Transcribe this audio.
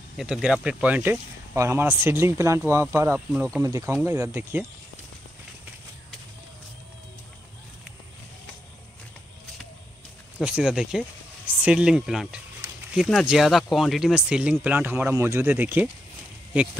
ये तो grafted point है। और हमारा सीडलिंग प्लांट वहाँ पर आप लोगों को मैं दिखाऊंगा। इधर देखिए दोस्तों, इधर देखिए सीडलिंग प्लांट कितना ज़्यादा क्वांटिटी में सीडलिंग प्लांट हमारा मौजूद है। देखिए एक।